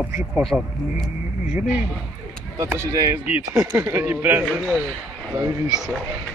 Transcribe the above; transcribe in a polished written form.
Dobrzy, porządni i źli. To, co się dzieje, jest git. Imprezy. Zajebiście.